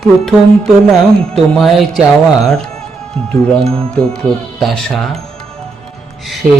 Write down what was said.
প্রথম পেলাম তোমায় চাওয়ার দুরন্ত প্রত্যাশা। সে।